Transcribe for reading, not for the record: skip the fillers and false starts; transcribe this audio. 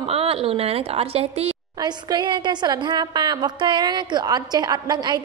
អត់លូណាហ្នឹងក៏អត់ចេះទៀតហើយស្គ្រីគេសិតថាប៉ារបស់គេហ្នឹងគឺអត់ចេះអត់ដឹងអី។